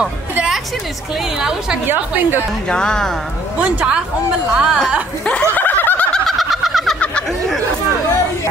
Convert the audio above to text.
Their accent is clean. I wish I could talk like that. Yeah.